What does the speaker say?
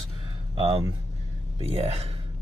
But yeah.